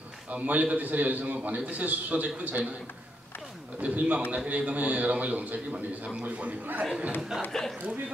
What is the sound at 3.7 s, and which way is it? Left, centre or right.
A man's voice, right.